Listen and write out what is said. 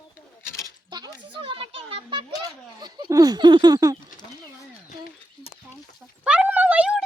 Thanks சொல்ல மாட்டேன் எங்க அப்பாக்கு. பாருங்கம்மா.